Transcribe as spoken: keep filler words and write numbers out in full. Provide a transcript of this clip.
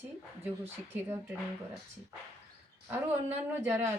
যোগ শিক্ষিকাও ট্রেনিং করাচ্ছি। আরও অন্যান্য যারা।